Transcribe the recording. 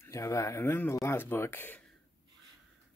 Yeah, that. And then the last book.